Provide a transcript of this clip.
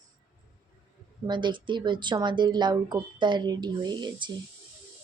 তোমরা দেখতেই পাচ্ছ আমাদের লাউর কোপ্তা রেডি হয়ে গেছে।